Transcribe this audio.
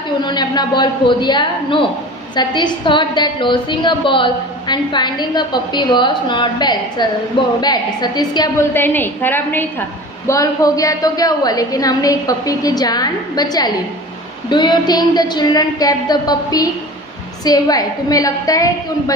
कि उन्होंने अपना बॉल खो दिया? No. Satish thought that losing a ball and finding a puppy was not bad. Satish क्या बोलता है? नहीं, खराब नहीं था, बॉल खो गया तो क्या हुआ, लेकिन हमने एक पप्पी की जान बचा ली। Do you think the children kept the puppy? Say why. तुम्हें लगता है कि उन